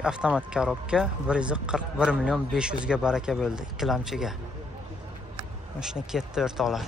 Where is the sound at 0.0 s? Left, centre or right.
Centre.